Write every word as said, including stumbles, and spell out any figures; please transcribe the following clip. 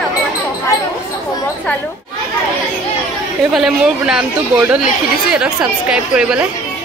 অকণমান পঢ়ালোঁ, হোমৱৰ্ক চালোঁ। এইফালে মোৰ নামটো বৰ্ডত লিখি দিছোঁ, সিহঁতক ছাবস্ক্ৰাইব কৰিবলৈ।